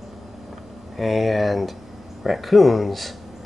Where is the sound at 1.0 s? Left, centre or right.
Centre.